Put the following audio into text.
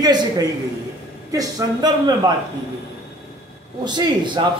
से कही गई है, किस संदर्भ में बात की गई है, उसी हिसाब।